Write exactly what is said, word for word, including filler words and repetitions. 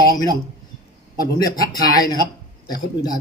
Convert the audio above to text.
องพี่น้อง บ้านผมเรียกพักพายนะครับ แต่คนอื่นอาจ